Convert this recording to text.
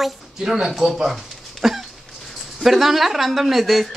Quiero una copa. Perdón la randomness de este.